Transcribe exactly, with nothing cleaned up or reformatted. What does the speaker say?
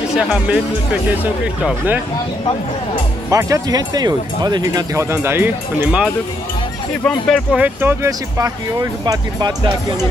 Encerramento dos festejos de São Cristóvão, né? Bastante gente tem hoje. Olha o gigante rodando aí, animado. E vamos percorrer todo esse parque hoje, o bate-bate daqui animado.